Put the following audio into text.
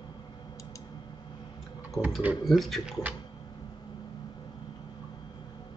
Ctrl-R.